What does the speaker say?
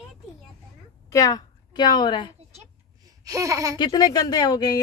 क्या क्या हो रहा है? कितने गंदे हो गए।